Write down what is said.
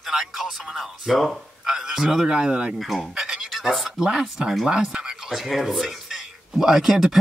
Then I can call someone else. No. There's another guy that I can call. And you did this last time. Last time I called you, I can handle this. Same thing. I can't depend.